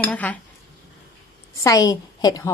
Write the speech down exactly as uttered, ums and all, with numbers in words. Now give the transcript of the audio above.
นะคะ ใส่เห็ดหอม